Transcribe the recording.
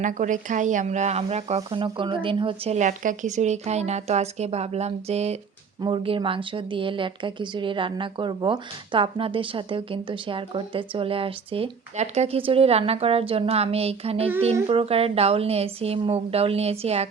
করে খাই আমরা। আমরা কখনো কোনো দিন হচ্ছে ল্যাটকা খিচুড়ি খাই না। তো আজকে ভাবলাম যে মুরগির মাংস দিয়ে ল্যাটকা খিচুড়ি রান্না করব। তো আপনাদের সাথেও কিন্তু শেয়ার করতে চলে আসছি। ল্যাটকা খিচুড়ি রান্না করার জন্য আমি এইখানে 3 প্রকারের ডাউল নিয়েছি। মুগ ডাউল নিয়েছি 1।